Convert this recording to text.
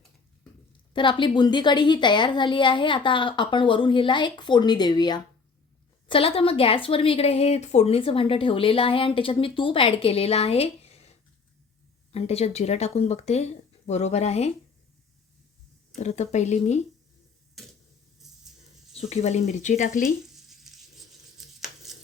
तर आपली बुंदी कढी ही तयार झाली आहे. आता आपण वरून हिला एक फोडणी देऊया. चला तर मग गॅसवर मी इकडे हे फोडणीचं भांडं ठेवलेलं आहे आणि त्याच्यात मी तूप ॲड केलेलं आहे आणि त्याच्यात जिरं टाकून बघते, बरोबर आहे. तर आता पहिली मी सुकीवाली मिरची टाकली.